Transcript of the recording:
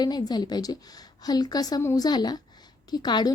नाही झाले पाहिजे. हलकासा मऊ झाला की काढून.